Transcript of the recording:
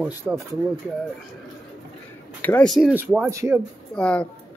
More stuff to look at. Can I see this watch here?